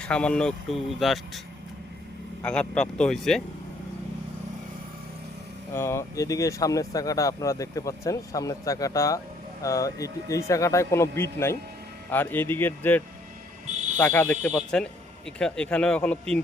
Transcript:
সামান্য একটু জাস্ট আঘাতপ্রাপ্ত হয়েছে। এদিকে সামনের চাকাটা আপনারা দেখতে পাচ্ছেন, সামনের চাকাটা এই চাকাটায় কোনো বিট নাই। আর এদিকের যে চাকা দেখতে পাচ্ছেন, এখানেও এখনো 3।